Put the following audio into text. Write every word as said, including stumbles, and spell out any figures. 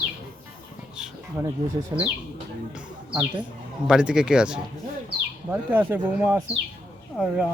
ওখানে গিয়েছে ছেলে আনতে। বাড়িতে কে কে আছে? বাড়িতে আছে, বৌমা আছে আর।